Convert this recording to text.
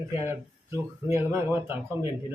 เทื่อลุกเมียขึ้นมาก็มาตอบคอมเมนต์พี่